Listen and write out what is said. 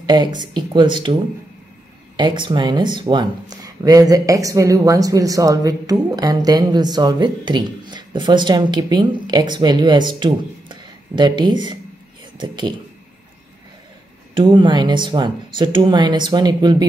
X equals to x minus 1, where the x value once we'll solve with 2 and then we'll solve with 3. The first time keeping x value as 2, that is the k. 2 minus 1. So 2 minus 1, it will be